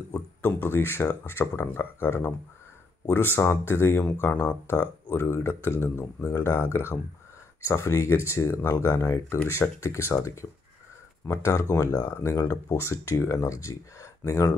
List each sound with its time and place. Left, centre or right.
0.4 s speech: left
3.3 s speech: left